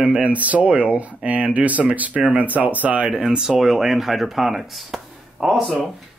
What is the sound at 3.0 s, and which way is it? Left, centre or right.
Speech, centre.